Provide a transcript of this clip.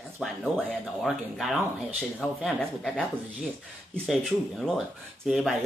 That's why Noah had the ark and got on. Had shit his whole family. That's what that was legit. He stayed true and loyal. See, everybody.